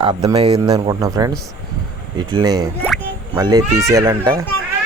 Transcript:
అర్థమైంది అనుకుంటున్నా ఫ్రెండ్స్. వీటిని మళ్ళీ తీసేయాలంటే.